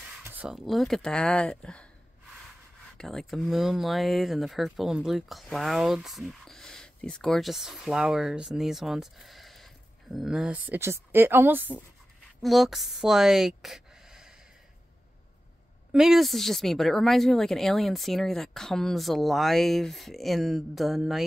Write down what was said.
So look at that. Got like the moonlight and the purple and blue clouds and these gorgeous flowers and these ones. And this, it almost looks like, maybe this is just me, but it reminds me of like an alien scenery that comes alive in the night.